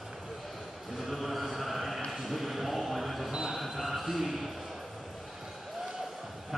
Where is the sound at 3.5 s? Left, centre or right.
Centre.